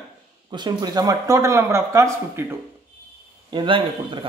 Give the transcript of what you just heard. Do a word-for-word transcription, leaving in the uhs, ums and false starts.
Question புரிஞ்சாமா? Total number of cards fifty two. இதுதான் இங்கே கொடுத்துருக்காங்க.